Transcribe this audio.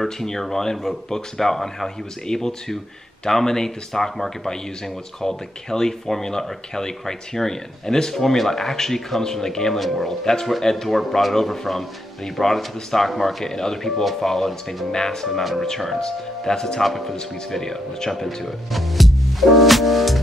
13-year run and wrote books about on how he was able to dominate the stock market by using what's called the Kelly formula or Kelly criterion. And this formula actually comes from the gambling world. That's where Ed Thorp brought it over from, but he brought it to the stock market and other people have followed. It's made a massive amount of returns. That's the topic for this week's video. Let's jump into it.